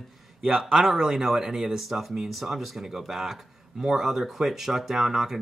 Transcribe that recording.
Yeah, I don't really know what any of this stuff means, so I'm just going to go back. More other quit, shutdown, not going to